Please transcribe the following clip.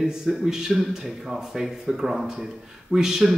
Is that we shouldn't take our faith for granted. We shouldn't.